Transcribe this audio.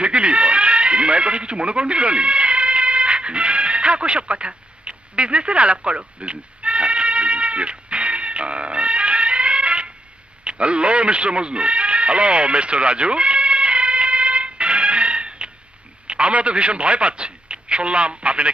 ঠেকেলেই হয়। তুমি মায়ের কথা কিছু মনে করনি ডার্লিং? থাকো সব কথা, বিজনেসের আলাপ করো। বিজনেস, হ্যাঁ business, yes. Hello mister Majnu. Hello mister Raju, আমরা তো ভীষণ ভয় পাচ্ছি। শুনলাম আপনি।